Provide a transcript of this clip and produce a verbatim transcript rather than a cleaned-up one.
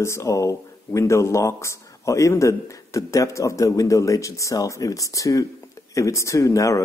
Or window locks, or even the, the depth of the window ledge itself. If it's too if it's too narrow,